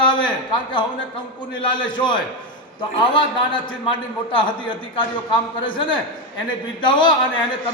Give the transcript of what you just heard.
આવે, કારણ કે હવને કંકુની લાલચ હોય. તો આવા નાનાથી માંડી મોટા હદી અધિકારીઓ કામ કરે છે ને, એને બિરદાવો અને એને.